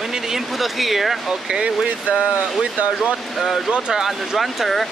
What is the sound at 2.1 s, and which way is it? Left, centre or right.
Speech, right.